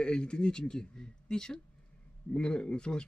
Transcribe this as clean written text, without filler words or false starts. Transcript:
Ehliyeti niçin ki? Niçin? Bunlara savaş.